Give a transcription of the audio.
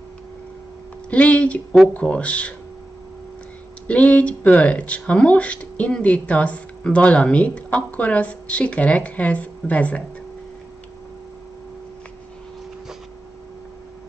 Légy okos! Légy bölcs! Ha most indítasz valamit, akkor az sikerekhez vezet.